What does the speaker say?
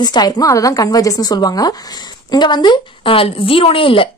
ஆயிருக்கணும். அதை தான் கன்வர்ஜஸ்னு சொல்லுவாங்க. இங்க வந்து ஜீரோனே இல்லை.